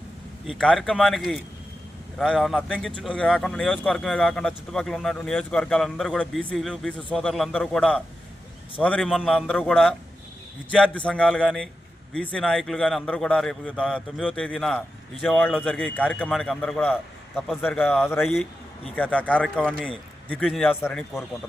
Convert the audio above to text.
ఈ కార్యక్రమానికి అద్దంకి కాకుండా నియోజకవర్గమే కాకుండా చుట్టుపక్కల ఉన్న నియోజకవర్గాలందరూ కూడా బీసీలు, బీసీ సోదరులందరూ కూడా, సోదరిమణులు అందరూ కూడా, విద్యార్థి సంఘాలు కానీ బీసీ నాయకులు కానీ అందరూ కూడా రేపు 9వ తేదీన విజయవాడలో జరిగే ఈ కార్యక్రమానికి అందరూ కూడా తప్పనిసరిగా హాజరయ్యి ఈ కార్యక్రమాన్ని దిగ్విజయం చేస్తారని కోరుకుంటున్నాను.